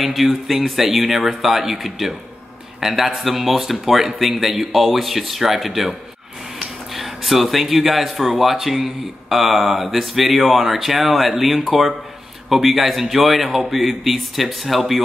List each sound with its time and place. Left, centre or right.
0.0 s speech: centre